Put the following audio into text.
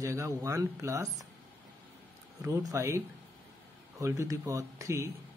जाएगा 1 plus √5 whole to the power 3।